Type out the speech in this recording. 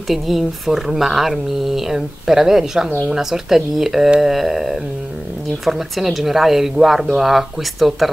Di informarmi, per avere, diciamo, una sorta di informazione generale riguardo a questo.